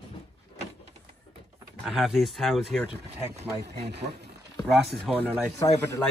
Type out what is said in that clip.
I have these towels here to protect my paintwork. Ross is holding the light. Sorry about the light.